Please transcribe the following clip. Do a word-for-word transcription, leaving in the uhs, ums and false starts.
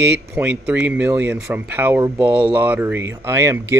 eight point three million from Powerball lottery. I am giving.